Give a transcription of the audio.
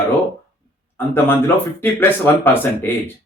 అంతమందిలో 50+1%.